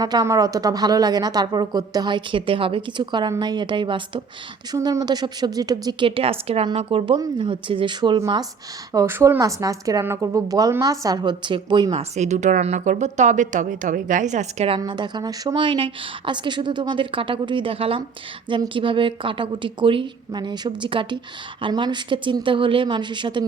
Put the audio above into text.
আমার অতটা ভালো লাগে না, তারপরও করতে হয়, খেতে হবে, কিছু করার নাই, এটাই বাস্তব। তো সুন্দর মতো সব সবজি টবজি কেটে আজকে রান্না করব হচ্ছে যে শোল মাছ, ও শোল মাছ না, আজকে রান্না করব বল মাছ আর হচ্ছে কই মাছ, এই দুটো রান্না করব। তবে তবে তবে গাইজ, আজকে রান্না দেখানোর সময় নাই, আজকে শুধু তোমাদের কাটাকুটি দেখালাম যে আমি কীভাবে কাটাকুটি করি, মানে সবজি কাটি। আর মানুষকে চিনতে হলে মানুষের সাথে।